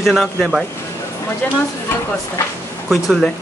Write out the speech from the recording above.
तुजें नांव कितें बाय? म्हजें नांव सुजल कोस्ता. खंयसरलें?